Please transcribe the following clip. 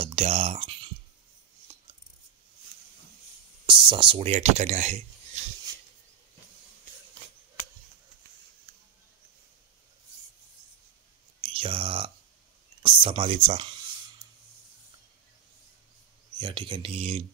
सध्या सासवड या ठिकाणी आहे. या समाधीचा या ठिकाणी.